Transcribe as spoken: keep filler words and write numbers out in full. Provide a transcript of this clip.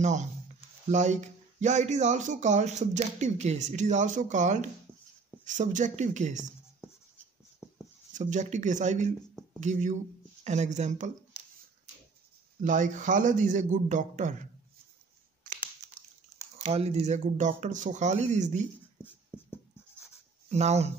Noun. Like, yeah, it is also called subjective case. It is also called subjective case. Subjective case. I will give you an example. Like Khalid is a good doctor. Khalid is a good doctor. So Khalid is the noun.